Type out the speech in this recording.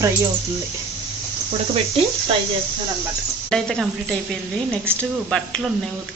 Fry అవుతుంది, ఉడకబెట్టి fry చేస్తున్నాను అనమాట. అయితే కంప్లీట్ అయిపోయింది. నెక్స్ట్ బట్టలు ఉన్నాయి.